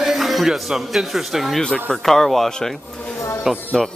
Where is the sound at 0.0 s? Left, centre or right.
Centre.